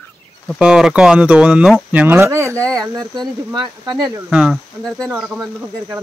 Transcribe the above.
അപ്പൊ ഉറക്കമാന്ന് തോന്നുന്നു. ഞങ്ങള് അന്നേരത്തേന് ചുമ്മാ തന്നെയല്ലേ ഉള്ളൂ. അന്നേരത്തേന് ഉറക്കം വന്നപ്പോ കയറി.